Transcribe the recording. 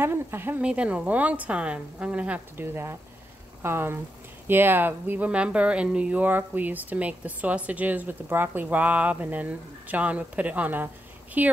I haven't made that in a long time. I'm gonna have to do that. Yeah, we remember in New York we used to make the sausages with the broccoli rabe, and then John would put it on a here.